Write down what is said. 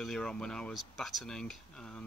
Earlier on when I was battening and